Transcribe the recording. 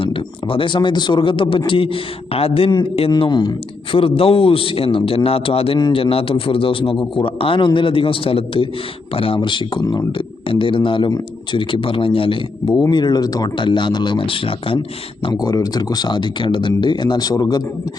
അപ്പോൾ അതേസമയത്ത് സ്വർഗത്തെപ്പറ്റി അദിൻ എന്നും ഫിർദൗസ് എന്നും ജന്നാത്തു അദിൻ, ജന്നാത്തുൽ ഫിർദൗസ് എന്നൊക്കെ ഖുർആൻ ഒന്നിലധികം സ്ഥലത്ത് പരാമർശിക്കുന്നുണ്ട്. എന്നിരുന്നാലും ചുരുക്കി പറഞ്ഞു കഴിഞ്ഞാൽ ഭൂമിയിലുള്ളൊരു തോട്ടമല്ല എന്നുള്ളത് മനസ്സിലാക്കാൻ നമുക്ക് ഓരോരുത്തർക്കും സാധിക്കേണ്ടതുണ്ട്. എന്നാൽ സ്വർഗ